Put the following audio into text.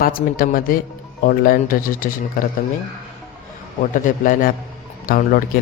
5 मिनटामध्ये online registration करा तुम्ही. Voter helpline app download केलं.